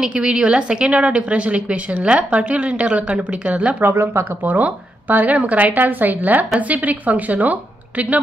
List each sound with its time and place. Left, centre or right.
0.0 s a woman's voice: right
3.8 s speech: right
4.4 s speech: right